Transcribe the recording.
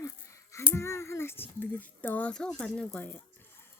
하나하나씩 넣어서 만든 거예요.